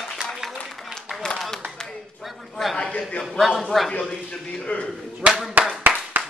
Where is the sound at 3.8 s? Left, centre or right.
Centre.